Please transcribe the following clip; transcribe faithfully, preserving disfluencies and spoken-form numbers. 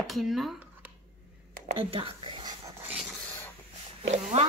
Echidna, a duck.